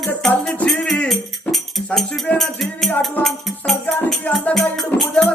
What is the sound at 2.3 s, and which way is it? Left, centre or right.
Music, centre.